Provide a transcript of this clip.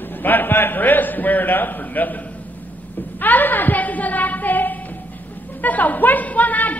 Mighty fine dress you wearing out for nothing. All of my dresses are like this. That's the worst one I